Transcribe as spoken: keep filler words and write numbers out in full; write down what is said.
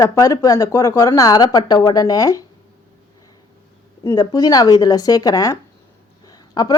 பருப்பு அந்த கொர கொரன்னு அரைப்பட்ட உடனே இந்த புதினாவை இதில் சேர்க்குறேன். அப்புறம்.